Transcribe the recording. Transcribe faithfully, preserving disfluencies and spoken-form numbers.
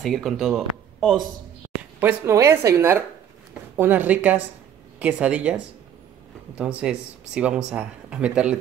Seguir con todo. Os. Pues me voy a desayunar unas ricas quesadillas. Entonces sí vamos a, a meterle.